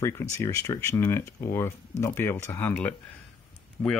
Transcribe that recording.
Frequency restriction in it or not be able to handle it. We